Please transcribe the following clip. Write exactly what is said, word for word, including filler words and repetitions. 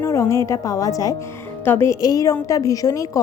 রঙে এটা পাওয়া যায়, তবে এই রঙটা ভীষণই কম।